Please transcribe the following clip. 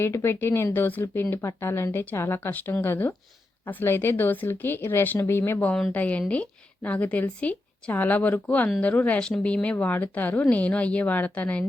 Rate పెట్టి నేను దోశల పిండి పట్టాలంటే చాలా కష్టం కాదు. అసలైతే దోశలకి రేషన్ బియ్యమే బాగుంటాయండి. నాకు తెలిసి చాలా వరకు అందరూ రేషన్ బియ్యమే వాడుతారు. నేను అయ్యే వాడతానండి.